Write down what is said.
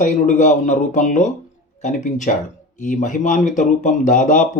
ఉన్న రూపంలో కనిపించాడు. ఈ మహిమాన్విత రూపం దాదాపు.